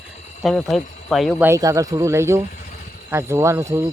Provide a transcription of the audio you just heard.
તમે ભાઈઓ બાઈક આગળ થોડું લઈ જાઓ, આ જોવાનું થોડું.